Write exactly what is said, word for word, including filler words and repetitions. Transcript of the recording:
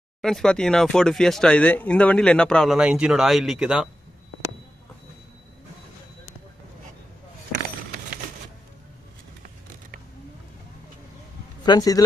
Friends பார்த்தீங்கன்னா Ford Fiesta இது. இந்த வண்டியில் என்ன ப்ராப்ளம்னா இன்ஜினோட ஆயில் லீக்கு தான். ஃப்ரெண்ட்ஸ் இதில்.